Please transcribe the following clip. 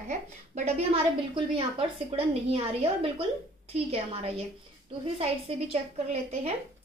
है, बट अभी हमारे बिल्कुल भी यहाँ पर सिकुड़न नहीं आ रही है और बिल्कुल ठीक है हमारा ये। दूसरी साइड से भी चेक कर लेते हैं।